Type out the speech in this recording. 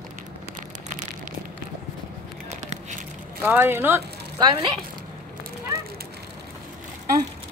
กอยอยู่นู้นกอยมานี่ อ่ะ